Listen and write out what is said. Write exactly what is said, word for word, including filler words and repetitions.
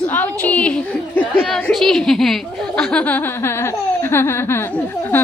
Ouchie! Ouchie!